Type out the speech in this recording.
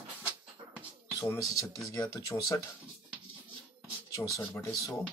100 में से 36 गया तो 64, 64/100।